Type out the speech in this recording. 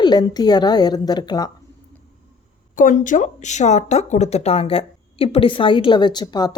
லென்த்தியராக இருந்திருக்கலாம். கொஞ்சம் ஷார்ட்டாக கொடுத்துட்டாங்க. இப்படி சைடில் வச்சு பார்த்தா.